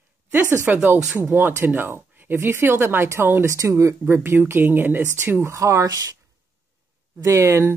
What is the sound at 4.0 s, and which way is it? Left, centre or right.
A woman's voice, right.